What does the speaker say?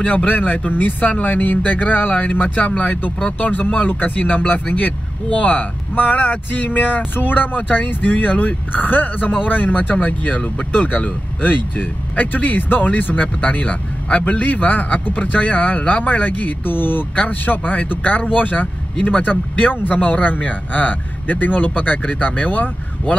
Punya brand lah itu Nissan lah, ini Integra lah, ini macam lah itu Proton, semua lu kasih 16 ringgit. Wah, mana cimnya? Sudah mau Chinese New Year lu sama orang ini macam lagi ya lu. Betul kalau? Eh je. Actually it's not only Sungai Petani lah. I believe ah, aku percaya ramai lagi itu car shop ah, itu car wash ah, ini macam tiong sama orang punya. Ah, dia tengok lu pakai kereta mewah,